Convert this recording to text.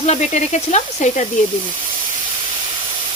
মশলা বেটে রেখেছিলাম সেইটা দিয়ে দেব।